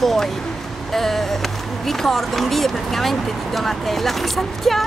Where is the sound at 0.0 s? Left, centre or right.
Centre.